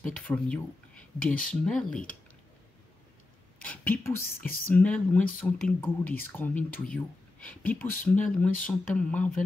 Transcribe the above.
From you. They smell it. People smell when something good is coming to you. People smell when something marvelous.